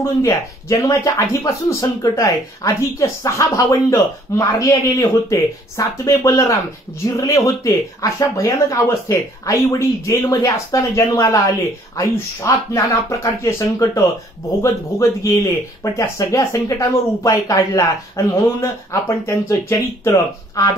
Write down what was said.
सोडून द्या, जन्माच्या आधीपासून संकट आहे. आधीचे 6 भावंड मारले गेले होते, 7वे बलराम जिरले होते. अशा भयानक अवस्थेत आई वडील जेलमध्ये असताना जन्माला आले. आयुष्यात नाना प्रकारचे संकट भोगत भोगत गेले, पण त्या सगळ्या संकटांवर उपाय काढला. आणि म्हणून आपण त्यांचं चरित्र.